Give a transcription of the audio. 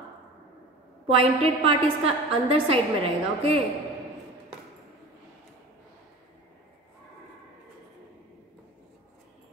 Pointed part इसका अंदर side में रहेगा, ओके।